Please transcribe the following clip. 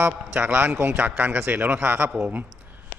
จากร้านกงจักรการเกษตรแล้วนทาครับผม